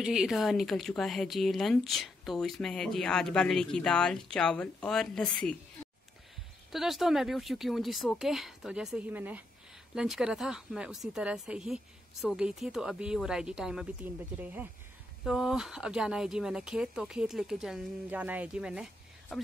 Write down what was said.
जी इधर निकल चुका है जी लंच, तो इसमें है जी आज बाजरे की दाल, चावल और लस्सी। तो दोस्तों मैं भी उठ चुकी हूँ जी सो के। तो जैसे ही मैंने लंच करा था मैं उसी तरह से ही सो गई थी। तो अभी हो रहा है जी टाइम, अभी 3 बज रहे हैं। तो अब जाना है जी मैंने खेत, तो खेत लेके जाना है जी मैंने।